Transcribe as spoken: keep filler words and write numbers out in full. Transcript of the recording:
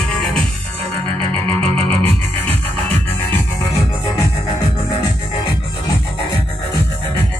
(no speech)